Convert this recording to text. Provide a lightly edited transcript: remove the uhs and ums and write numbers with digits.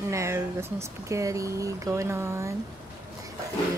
Now we got some spaghetti going on.